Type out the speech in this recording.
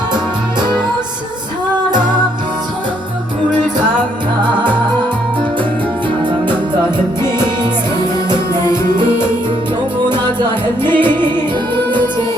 무슨 사랑 철없는 불장난. 사랑한다 했니? 영원하자 했니?